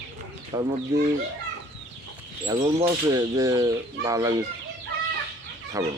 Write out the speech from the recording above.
তার মধ্যে একজন বলছে যে মাল আমি খাবো না।